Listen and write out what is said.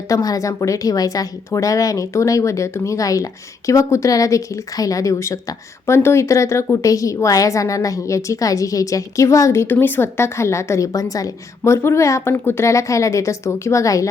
दत्त महाराजांपुढे ठेवायचा आहे. थोड्या वेळाने तो नैवेद्य तुम्ही गाईला किंवा कुत्र्याला देखील खायला देऊ शकता, पण तो इतरत्र कुठेही वाया जाणार नाही याची काळजी घ्यायची आहे. किंवा अगदी तुम्ही स्वतः खाल्ला तरी पण चालेल. भरपूर वेळा आपण कुत्र्याला खायला देत असतो किंवा गाईला.